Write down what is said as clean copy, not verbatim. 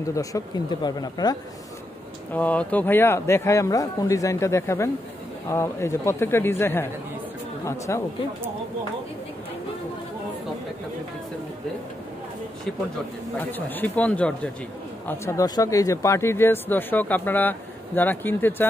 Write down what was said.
কিন্তু দর্শক কিনতে পারবেন আপনারা। তো ভাইয়া দেখাই আমরা কোন ডিজাইনটা দেখাবেন। এই যে প্রত্যেকটা ডিজাইন, হ্যাঁ আচ্ছা ওকে। সফট একটা ফেব্রিক্সের মধ্যে শিফন জর্জেট। আচ্ছা শিফন জর্জেট। জি। আচ্ছা দর্শক, এই যে পার্টি ড্রেস দর্শক আপনারা যারা কিনতে চান।